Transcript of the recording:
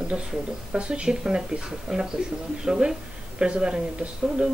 До суду. В КАСУ чітко написано, що ви при зверненні до суду.